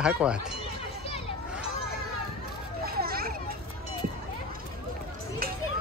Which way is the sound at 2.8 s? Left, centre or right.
Right.